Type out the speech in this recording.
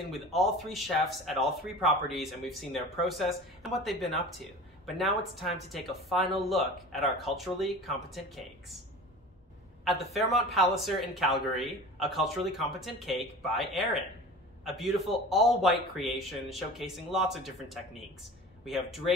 With all three chefs at all three properties, and we've seen their process and what they've been up to. But now it's time to take a final look at our culturally competent cakes. At the Fairmont Palliser in Calgary, a culturally competent cake by Aaron. A beautiful all-white creation showcasing lots of different techniques. We have